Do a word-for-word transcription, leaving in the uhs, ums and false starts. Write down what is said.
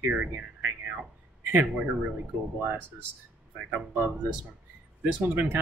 Here again and hang out and wear really cool glasses. In fact, I love this one. This one's been kind